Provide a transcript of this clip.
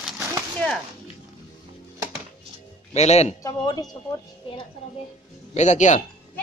Biết chưa? Bê lên. Cho bố đi, cho bố. Bê ra kia.